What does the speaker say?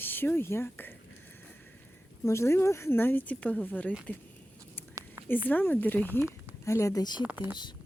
Що, як. Можливо, навіть і поговорити. І з вами, дорогі глядачі, теж.